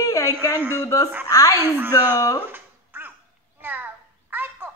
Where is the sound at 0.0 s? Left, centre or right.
Left.